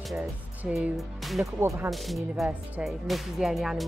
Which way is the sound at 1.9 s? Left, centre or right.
Centre.